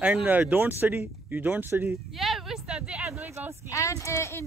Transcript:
And don't study. You don't study. Yeah, we study and we go skiing. And in